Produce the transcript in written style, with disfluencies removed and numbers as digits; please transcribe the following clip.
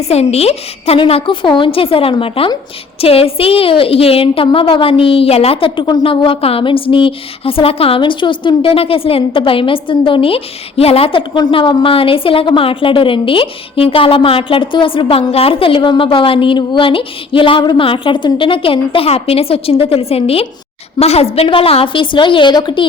అండి తను నాకు ఫోన్ చేశారనమాట. చేసి, ఏంటమ్మా భవానీ ఎలా తట్టుకుంటున్నావు ఆ కామెంట్స్ని, అసలు ఆ కామెంట్స్ చూస్తుంటే నాకు అసలు ఎంత భయమేస్తుందోని, ఎలా తట్టుకుంటున్నావమ్మా అనేసి ఇలాగ మాట్లాడారండి. ఇంకా అలా మాట్లాడుతూ అసలు బంగారు తల్లివమ్మ భవానీ నువ్వు అని ఇలా ఆవిడ మాట్లాడుతుంటే నాకు ఎంత హ్యాపీనెస్ వచ్చిందో తెలుసండి. మా హస్బెండ్ వాళ్ళ ఆఫీస్లో ఏదో ఒకటి.